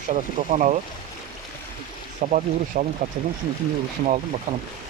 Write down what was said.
Kuşadası Kofan Ağı. Sabah bir vuruş aldım, kaçırdım. Şimdi ikinci vuruşumu aldım. Bakalım.